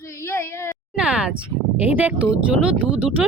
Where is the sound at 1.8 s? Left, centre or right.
Right.